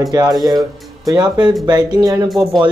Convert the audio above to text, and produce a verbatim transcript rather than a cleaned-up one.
के आ रही है। तो यहाँ पे बैटिंग लाइनअप और बॉलिंग।